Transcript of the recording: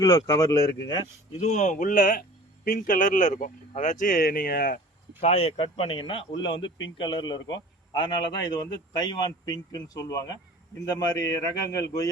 Kilo கவரில் இருக்குங்க. இதுவும் உள்ள பிங்க் கலரில் இருக்கும். அதாச்சும் நீங்கள் காயை கட் பண்ணீங்கன்னா உள்ளே வந்து பிங்க் கலரில் இருக்கும். அதனால தான் இது வந்து தைவான் பிங்க்குன்னு சொல்லுவாங்க. இந்த மாதிரி ரகங்கள் கொய்யா.